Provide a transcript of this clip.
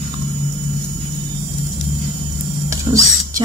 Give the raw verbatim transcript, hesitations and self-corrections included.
Terus.